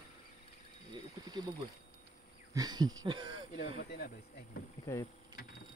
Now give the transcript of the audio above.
Ukutike bagwe. Ila mapatena bais. Ika.